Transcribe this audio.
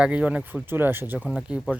আগেই অনেক ফুল চলে আসে, যখন নাকি।